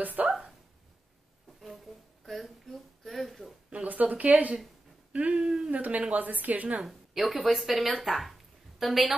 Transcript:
Gostou? Queijo. Não gostou do queijo? Eu também não gosto desse queijo, não. Eu que vou experimentar. Também não.